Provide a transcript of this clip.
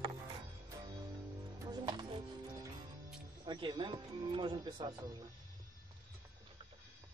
Можем писать. Окей, мы можем писаться уже.